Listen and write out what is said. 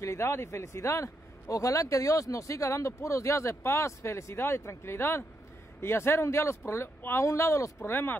Tranquilidad y felicidad. Ojalá que Dios nos siga dando puros días de paz, felicidad y tranquilidad. Y hacer un día a un lado los problemas.